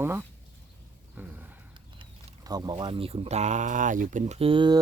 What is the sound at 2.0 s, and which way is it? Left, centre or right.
Speech, centre.